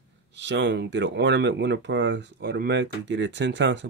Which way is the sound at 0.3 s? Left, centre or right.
Right.